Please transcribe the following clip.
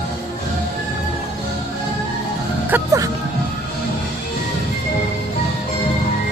가자!